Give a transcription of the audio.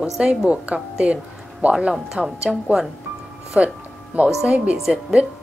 Dây buộc cọc tiền, bỏ lòng thòng trong quần. Phịch, mẩu dây bị giật đứt.